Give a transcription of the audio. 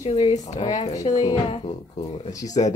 Jewelry store, actually. Cool, yeah. Cool. And she said.